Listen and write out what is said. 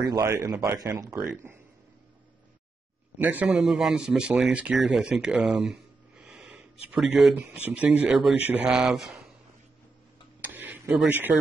Light, and the bike handled great. Next, I'm going to move on to some miscellaneous gear that I think is pretty good. Some things everybody should have. Everybody should carry.